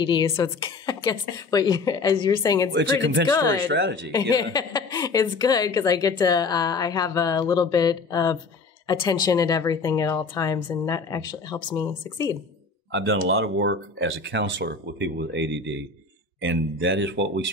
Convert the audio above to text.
So it's, I guess, as you're saying, it's a compensatory strategy. Yeah. It's good because I get to, I have a little bit of attention at everything at all times, and that actually helps me succeed. I've done a lot of work as a counselor with people with ADD, and that is what we